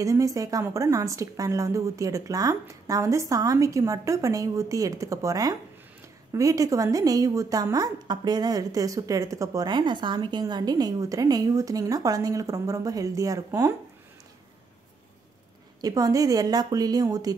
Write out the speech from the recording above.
எதுவுமே சேர்க்காம கூட நான்ஸ்டிக் பேனில் வந்து ஊற்றி எடுக்கலாம். நான் வந்து சாமிக்கு மட்டும் இப்போ நெய் ஊற்றி எடுத்துக்க போகிறேன். வீட்டுக்கு வந்து நெய் ஊற்றாமல் அப்படியே தான் எடுத்து சுட்டு எடுத்துக்க போகிறேன். நான் சாமிக்குங்காண்டி நெய் ஊற்றுறேன். நெய் ஊற்றுனீங்கன்னா குழந்தைங்களுக்கு ரொம்ப ரொம்ப ஹெல்த்தியாக இருக்கும். இப்போ வந்து இது எல்லா குழிலையும் ஊற்றிட்டு.